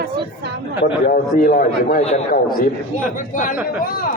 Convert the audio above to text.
คนเดียว 400 สิไม่กัน 90